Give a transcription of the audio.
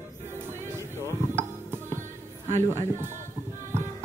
Allô, allô.